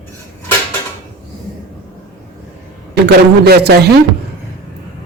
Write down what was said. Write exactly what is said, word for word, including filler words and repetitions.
गरम होऊ द्यायचं आहे.